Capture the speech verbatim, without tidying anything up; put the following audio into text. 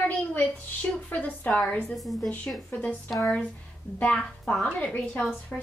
Starting with Shoot for the Stars. This is the Shoot for the Stars Bath Bomb, and it retails for